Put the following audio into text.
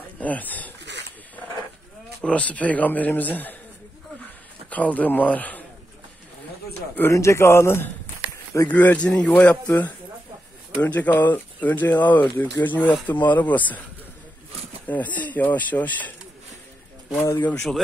Evet. Burası peygamberimizin kaldığı mağara. Örümcek ağının ve güvercinin yuva yaptığı, örümceğin ağ ördüğü, güvercinin yuva yaptığı mağara burası. Evet, yavaş yavaş mağarayı görmüş olduk.